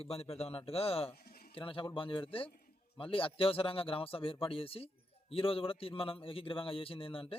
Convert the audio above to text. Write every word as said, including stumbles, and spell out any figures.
ఇబ్బంది పెడతాం అన్నట్టుగా కిరాణా షాపులు బంద్ పెడితే మళ్ళీ అత్యవసరంగా గ్రామ సభ ఏర్పాటు చేసి ఈ రోజు కూడా తీర్మానం ఏకీగ్రీవంగా చేసింది ఏంటంటే.